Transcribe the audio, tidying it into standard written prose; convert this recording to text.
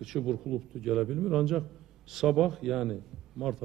Qıçı burxulubdur, gələ bilmir. Ancaq sabah, yəni mart.